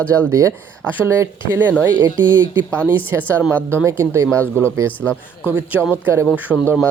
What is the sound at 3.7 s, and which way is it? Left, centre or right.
Speech, right.